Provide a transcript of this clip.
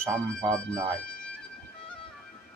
সম্ভব নয়।